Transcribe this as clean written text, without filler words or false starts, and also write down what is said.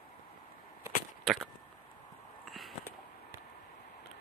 Tak.